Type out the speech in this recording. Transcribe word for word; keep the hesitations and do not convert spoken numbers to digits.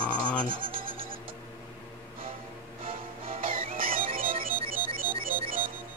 On.